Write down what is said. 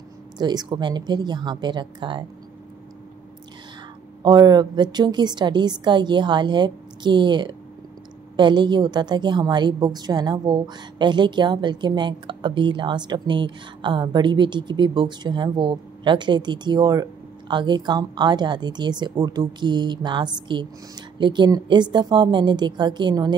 तो इसको मैंने फिर यहाँ पे रखा है। और बच्चों की स्टडीज़ का ये हाल है कि पहले ये होता था कि हमारी बुक्स जो है ना वो पहले क्या, बल्कि मैं अभी लास्ट अपनी बड़ी बेटी की भी बुक्स जो हैं वो रख लेती थी और आगे काम आ जाती थी, जैसे उर्दू की, मैथ्स की। लेकिन इस दफ़ा मैंने देखा कि इन्होंने।